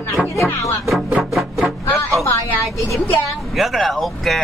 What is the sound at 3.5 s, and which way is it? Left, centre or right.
Speech, centre.